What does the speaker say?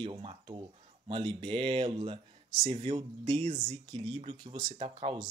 Ou matou uma libélula. Você vê o desequilíbrio que você está causando.